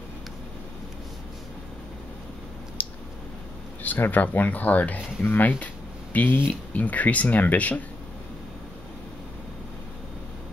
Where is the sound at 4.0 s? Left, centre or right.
Left.